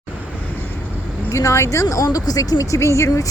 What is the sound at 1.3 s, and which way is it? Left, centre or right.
Speech, left.